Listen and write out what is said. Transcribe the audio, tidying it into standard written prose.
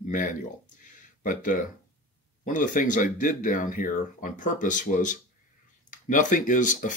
manual. But one of the things I did down here on purpose was nothing is